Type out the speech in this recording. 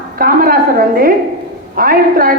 காமராசர் வந்து 1900.